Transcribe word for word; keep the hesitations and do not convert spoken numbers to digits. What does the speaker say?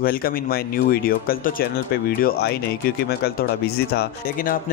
Welcome in my new video. कल तो channel पे वीडियो आई नहीं क्योंकि मैं कल थोड़ा बिजी था, लेकिन आपने।